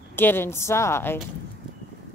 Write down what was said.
Get inside.